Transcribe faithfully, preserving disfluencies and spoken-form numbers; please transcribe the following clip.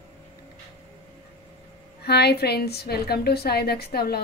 Hi friends, welcome to Sai Dakshita vlog.